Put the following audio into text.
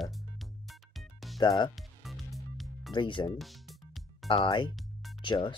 The reason I just.